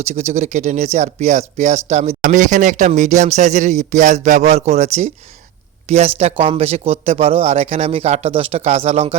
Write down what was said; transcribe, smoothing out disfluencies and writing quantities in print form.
কুচি কুচি করে কেটে নিয়েছি। আর পেঁয়াজটা আমি এখানে একটা মিডিয়াম সাইজের পেঁয়াজ ব্যবহার করেছি। পেঁয়াজটা কম বেশি করতে পারো। আর এখানে আমি 8টা 10টা কাঁচা লঙ্কা।